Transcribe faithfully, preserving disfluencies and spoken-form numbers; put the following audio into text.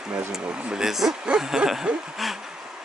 Começa de novo. Beleza.